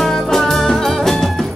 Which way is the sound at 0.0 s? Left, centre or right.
Centre.